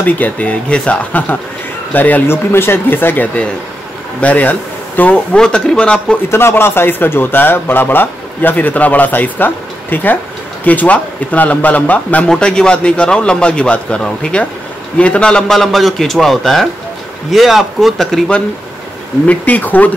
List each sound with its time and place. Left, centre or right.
0.0 s a man's voice: left
2.2 s speech: left
5.1 s a man's voice: centre
6.3 s a man's voice: left
12.3 s a man's voice: centre
19.2 s a man's voice: left